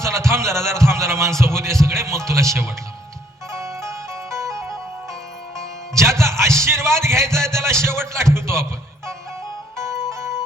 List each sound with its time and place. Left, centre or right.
0.0 s music: right
6.0 s a sound: right
7.4 s speech: right
9.7 s music: right